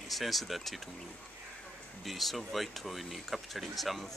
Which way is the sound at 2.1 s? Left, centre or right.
Centre.